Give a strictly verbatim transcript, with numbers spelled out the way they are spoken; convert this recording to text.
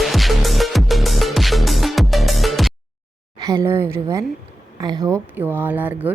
Hello everyone, I hope you all are good.